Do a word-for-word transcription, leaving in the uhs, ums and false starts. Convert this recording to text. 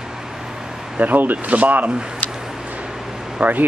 that hold it to the bottom right here.